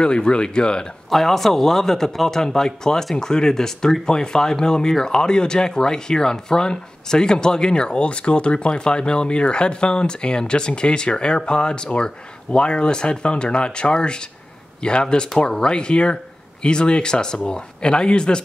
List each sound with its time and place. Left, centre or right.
0.0 s speech: left
1.1 s speech: centre; by 18.4 s left